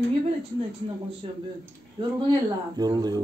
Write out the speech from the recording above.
Niye böyle içinden içinden konuşuyorum böyle? Yoruldun ella. Yoruldu.